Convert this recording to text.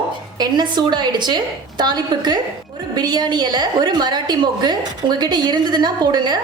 எண்ணெய் சூடாயிடுச்சு. தாளிப்புக்கு ஒரு பிரியாணி இலை, ஒரு மராட்டி மொக்கு உங்ககிட்ட இருந்ததுன்னா போடுங்க.